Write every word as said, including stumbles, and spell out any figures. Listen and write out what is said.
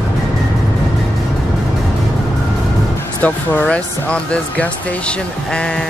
Stop for a rest on this gas station and